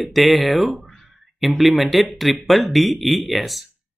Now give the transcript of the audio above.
They have implemented triple DES.